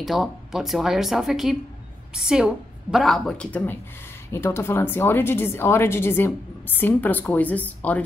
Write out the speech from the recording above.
Então, pode ser o higher self aqui, seu, brabo aqui também. Então, eu tô falando assim, hora de dizer sim pras coisas, hora.